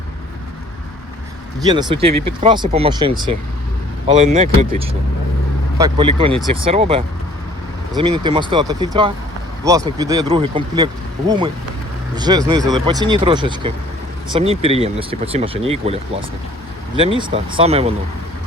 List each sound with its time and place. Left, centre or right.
1.6 s speech: centre
17.0 s speech: centre